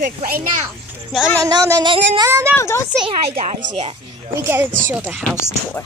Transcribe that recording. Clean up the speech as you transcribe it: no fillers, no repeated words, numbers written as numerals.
Right now. No, no, no, no, no, no, no, no, don't say hi, guys, yet. We gotta show the house tour.